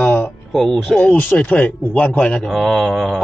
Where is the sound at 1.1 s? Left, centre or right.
Left.